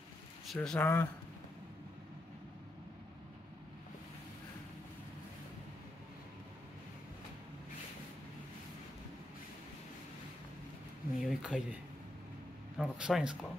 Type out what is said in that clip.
スーさん。匂い嗅いで。なんか臭いんすか？